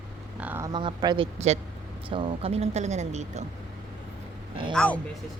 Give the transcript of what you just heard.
Mga private jet. So, kami lang talaga nandito. And, Beses.